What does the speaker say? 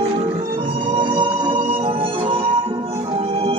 (no speech)